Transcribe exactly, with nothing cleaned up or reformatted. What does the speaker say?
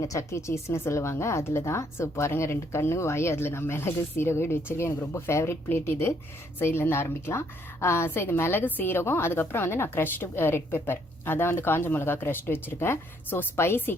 சக்கி சீஸ்னு சொல்லுவாங்க, அதில் தான். ஸோ பாருங்கள், ரெண்டு கண்ணு வாய், அதில் நான் மிளகு சீரகம் இப்படி வச்சிருக்கேன். எனக்கு ரொம்ப ஃபேவரட் பிளேட் இது. ஸோ இதுலேருந்து ஆரம்பிக்கலாம். ஸோ இது மிளகு சீரகம், அதுக்கப்புறம் வந்து நான் crushed red pepper, அதான் வந்து காஞ்ச மிளகா க்ரஷ்டு வச்சுருக்கேன். So spicy.